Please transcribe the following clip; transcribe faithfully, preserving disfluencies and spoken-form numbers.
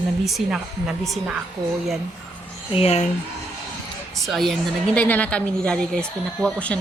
Na-busy na, na-busy na ako. Yan. Ayan. So, ayan. Na, naghintay na lang kami ni Daddy, guys. Pinakuha ko siya.